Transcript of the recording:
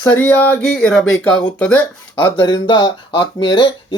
ಸರಿಯಾಗಿ ಇರಬೇಕಾಗುತ್ತದೆ. ಆದ್ದರಿಂದ ಆತ್ಮೀಯರೇ.